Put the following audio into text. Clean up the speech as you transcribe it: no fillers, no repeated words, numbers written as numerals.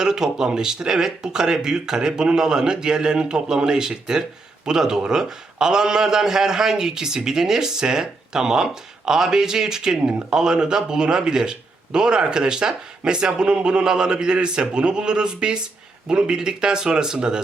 Toplamına eşittir. Evet, bu kare büyük kare. Bunun alanı diğerlerinin toplamına eşittir. Bu da doğru. Alanlardan herhangi ikisi bilinirse tamam. ABC üçgeninin alanı da bulunabilir. Doğru arkadaşlar. Mesela bunun alanı bilinirse bunu buluruz biz. Bunu bildikten sonrasında da